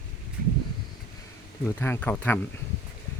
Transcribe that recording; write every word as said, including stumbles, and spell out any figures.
อยู่ทางเข้าถ้ำ